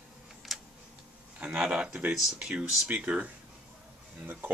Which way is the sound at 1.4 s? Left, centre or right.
Centre.